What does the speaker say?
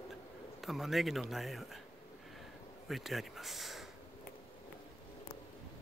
玉ねぎの苗を植えてあります。